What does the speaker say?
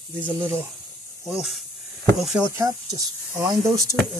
There's a little oil fill cap. Just align those two.